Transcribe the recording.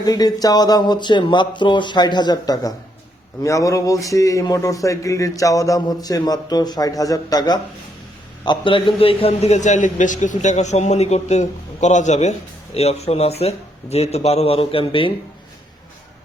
সাইকেলটির চাওয়া দাম হচ্ছে মাত্র 60,000 টাকা। আমি আবারও বলছি, এই মোটর সাইকেলটির চাওয়া দাম হচ্ছে মাত্র 60,000 টাকা। আপনারা কিন্তু এখান থেকে চাইলে বেশ কিছু টাকা সম্মানী করা যাবে, এই অপশন আছে, যেহেতু 12-12 ক্যাম্পেইন।